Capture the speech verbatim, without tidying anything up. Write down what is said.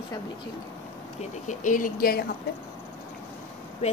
सब लिखेंगे। ये देखिए ए लिख गया यहाँ पे।